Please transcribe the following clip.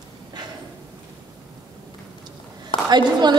I just want